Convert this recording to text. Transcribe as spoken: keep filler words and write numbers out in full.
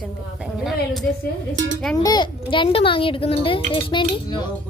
അങ്ങനെ രണ്ട് രണ്ട് മാങ്ങ എടുക്കുന്നുണ്ട് രേഷ്മേന്റെ.